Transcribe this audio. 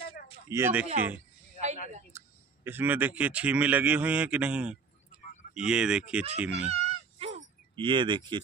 ये देखिए, इसमें देखिए छीमी लगी हुई है कि नहीं। ये देखिए छीमी, ये देखिए।